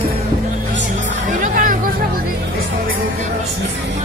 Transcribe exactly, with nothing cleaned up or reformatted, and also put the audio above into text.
Είναι ο κανονικός τραγουδί.